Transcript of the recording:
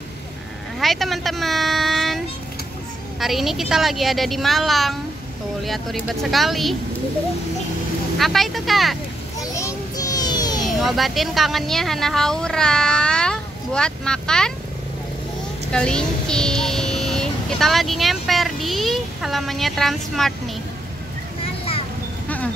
Hai teman-teman. Hari ini kita lagi ada di Malang. Tuh lihat tuh ribet sekali. Apa itu, Kak? Kelinci. Nih, ngobatin kangennya Hana Haura buat makan kelinci. Kita lagi ngemper di halamannya Transmart nih. Malang.